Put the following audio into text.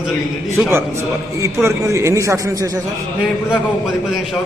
జరిగిందండి. Super super. ఇప్పుడు వరకు మీరు ఎన్ని షార్ట్ ఫిల్మ్స్ చేశారు సార్? నేను ఇప్పుడు దాకా ఒక 10-15 షార్ట్.